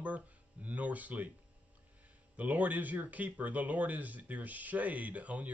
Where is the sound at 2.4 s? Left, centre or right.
Right.